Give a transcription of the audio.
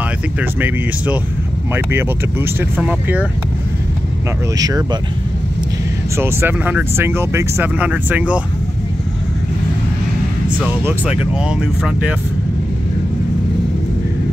I think there's maybe you still might be able to boost it from up here. Not really sure, but so 700 single, big 700 single. So it looks like an all new front diff.